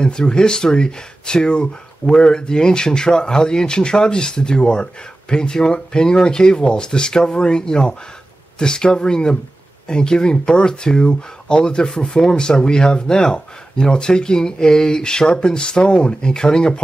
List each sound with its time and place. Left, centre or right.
0.0 s speech: left